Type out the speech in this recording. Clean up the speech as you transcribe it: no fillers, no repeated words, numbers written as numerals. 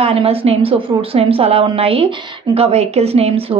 Animals names, fruits names అలా ఉన్నాయి. ఇంకా వెహికల్స్ నేమ్స్.